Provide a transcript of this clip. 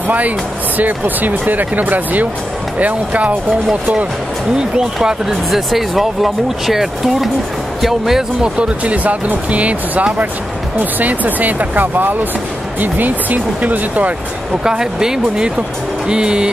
Vai ser possível ter aqui no Brasil. É um carro com um motor 1.4 de 16 válvulas Multiair Turbo, que é o mesmo motor utilizado no 500 Abarth, com 160 cavalos e 25 kg de torque. O carro é bem bonito e